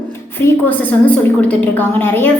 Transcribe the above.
Free courses வந்து சொல்லி கொடுத்துட்ருக்காங்க. நிறைய.